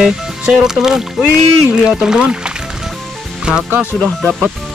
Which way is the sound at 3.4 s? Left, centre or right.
Centre.